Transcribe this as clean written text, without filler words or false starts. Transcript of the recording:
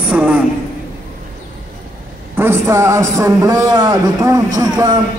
Questa assemblea liturgica.